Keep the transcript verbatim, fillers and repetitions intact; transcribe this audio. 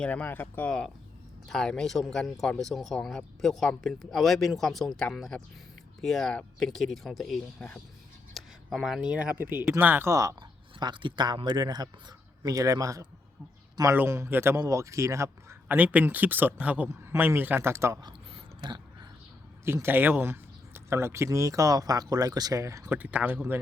อะไรมากครับ ก็ ถ่ายมาให้ชมกันก่อนไปส่งของนะครับ เพื่อความเป็นเอาไว้เป็นความทรงจำนะครับ เพื่อเป็นเครดิตของตัวเองนะครับ ประมาณนี้นะครับพี่ๆคลิปหน้าก็ฝากติดตามไว้ด้วยนะครับ มีอะไรมา มาลงเดี๋ยวจะมาบอกอีกทีนะครับ อันนี้เป็นคลิปสดนะครับผมไม่มีการตัดต่อ นะฮะ จริงใจครับผม สำหรับคลิปนี้ก็ฝากกดไลค์กดแชร์กดติดตามให้ผมด้วย